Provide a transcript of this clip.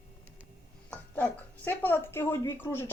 Так, всипала такі дві кружечки.